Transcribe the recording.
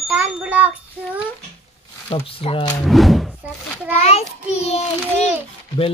Pathan blogs subscribe कीजिए। Bell.